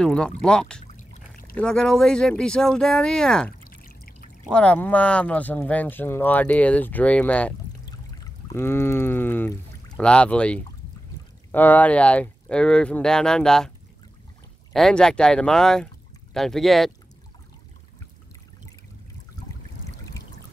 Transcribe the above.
Still not blocked, because I've got all these empty cells down here. What a marvellous invention idea, this Dreamat. Lovely. Alrighty-o, Uru from down under. Anzac Day tomorrow. Don't forget.